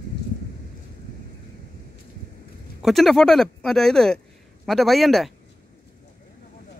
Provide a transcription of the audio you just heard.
കൊച്ചിന്റെ ഫോട്ടോ അല്ലേ? മറ്റേ ഇത് മറ്റേ പയ്യന്റെ.